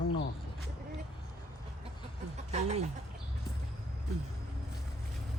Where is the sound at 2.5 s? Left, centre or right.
Centre.